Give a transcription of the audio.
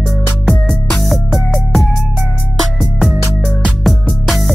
(no speech)